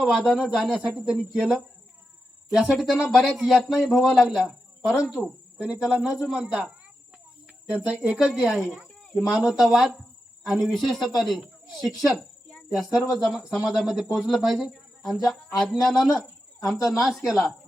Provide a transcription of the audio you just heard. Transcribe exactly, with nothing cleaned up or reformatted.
वादानं जाण्यासाठी त्यांनी केलं. यासाठी त्यांना बऱ्याच यातनाही भोगाव्या लागल्या, परंतु त्यांनी त्याला न जुमानता त्यांचा एकच ध्येय आहे की मानवतावाद आणि विशेषतः शिक्षण या सर्व जमा समाजामध्ये पोहोचलं पाहिजे आणि ज्या अज्ञानानं आमचा नाश केला.